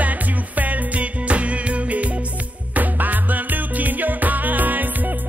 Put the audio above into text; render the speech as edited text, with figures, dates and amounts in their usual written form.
That you felt it too, yes, by the look in your eyes.